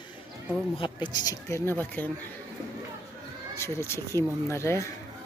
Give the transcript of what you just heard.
O muhabbet çiçeklerine bakın. Şöyle çekeyim onları.